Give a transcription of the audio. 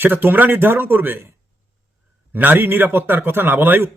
সেটা তোমরা নির্ধারণ করবে। নারী নিরাপত্তার কথা না বলাই।